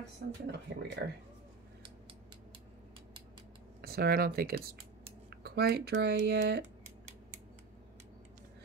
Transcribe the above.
Something. Oh, here we are. So I don't think it's quite dry yet.